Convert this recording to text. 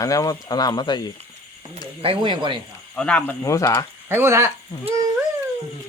อันนี้มาเอาน้ำมาใส่อีก ไข่งูยังก่อนนี่ เอาน้ำมัน หมูสา ไข่งูสา